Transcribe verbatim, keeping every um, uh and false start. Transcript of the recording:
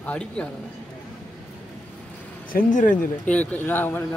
அடிக்காத. செஞ்சிருவேன் சொல்லு. நான்.